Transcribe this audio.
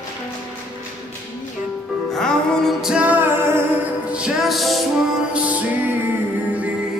I wanna die, just wanna see.